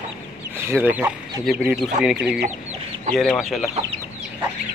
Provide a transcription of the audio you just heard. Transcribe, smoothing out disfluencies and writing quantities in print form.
ये देखें, ये ब्रीड दूसरी निकली हुई है, ये रहे माशाल्लाह।